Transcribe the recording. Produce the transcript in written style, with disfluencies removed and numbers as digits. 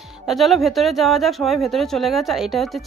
তা চলো ভেতরে যাওয়া যাক, সবাই ভেতরে চলে গেছে। আর এটা হচ্ছে